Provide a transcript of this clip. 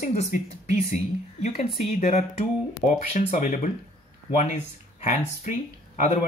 Using this with PC, you can see there are two options available. One is hands-free, other one.